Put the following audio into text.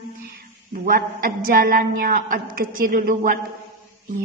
Buat jalannya kecil dulu buat.